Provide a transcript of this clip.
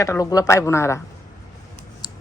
ক্যাটালগুলো পাইবো না এরা।